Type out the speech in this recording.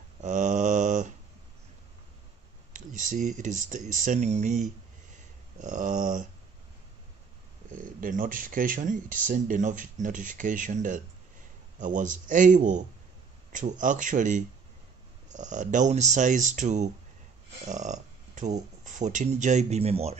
You see, it is sending me the notification. It sent the notification that I was able to actually downsize to 14 GB memory.